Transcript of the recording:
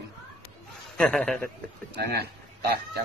ហ្នឹងហើយតោះ។